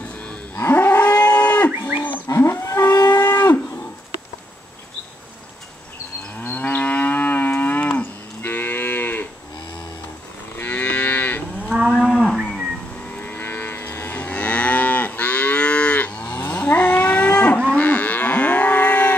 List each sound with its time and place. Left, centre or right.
0.6 s moo: left
2.2 s livestock: left
2.9 s livestock: left
3.4 s cattle: left
6.3 s moo: left
10.5 s livestock: left
12.0 s moo: centre
13.2 s moo: left
17.8 s livestock: left